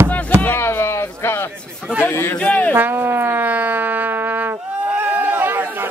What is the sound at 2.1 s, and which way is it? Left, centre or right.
Speech, left.